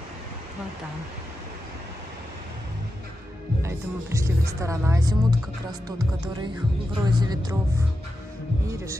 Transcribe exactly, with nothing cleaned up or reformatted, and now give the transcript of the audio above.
Вода. А это мы пришли в ресторан «Азимут», как раз тот, который в Розе ветров. И решили.